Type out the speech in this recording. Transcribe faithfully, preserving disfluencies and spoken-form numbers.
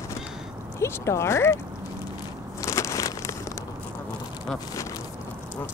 Hey, Star.